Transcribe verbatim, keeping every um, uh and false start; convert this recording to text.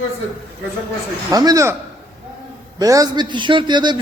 Varsa, kazak varsa giy. Hamido, beyaz bir tişört ya da bir